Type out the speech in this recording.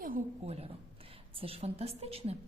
Кольору. Це ж фантастичне.